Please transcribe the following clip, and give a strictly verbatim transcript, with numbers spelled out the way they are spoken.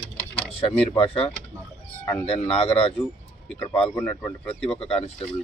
Shameer Basha and then Nagaraju, ఇక్కడ పాల్గొన్నటువంటి ప్రతి ఒక్క కానిస్టేబుల్.